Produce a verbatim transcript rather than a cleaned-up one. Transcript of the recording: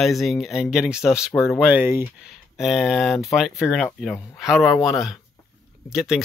And getting stuff squared away and fi- figuring out, you know, how do I wanna get things